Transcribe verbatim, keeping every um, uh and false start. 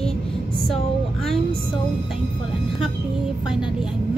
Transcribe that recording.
So I'm so thankful and happy. Finally, I